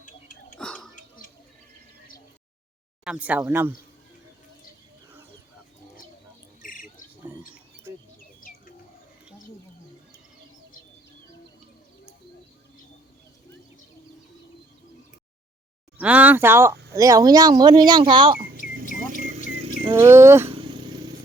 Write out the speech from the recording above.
ยามเช้านำ เฒ่า แล้วหื้อยัง หมดหื้อยังเฒ่า เออ